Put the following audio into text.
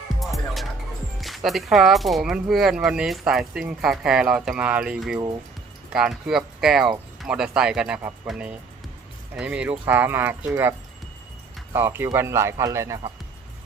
สวัสดีครับผมเพื่อนๆวันนี้สายซิ่งคาร์แคร์เราจะมารีวิวการเคลือบแก้วมอเตอร์ไซค์กันนะครับ วันนี้ มีลูกค้ามาเคลือบ ต่อคิวกันหลายคันเลยนะครับ